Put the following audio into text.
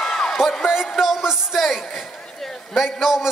But make no mistake, make no mistake.